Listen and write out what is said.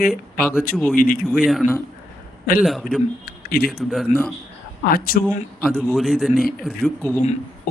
പകച്ചുപോയിരിക്കുകയാണ് എല്ലാവരും. ഇതേ തുടർന്ന് അച്ചുവും അതുപോലെ തന്നെ രുക്കുവും.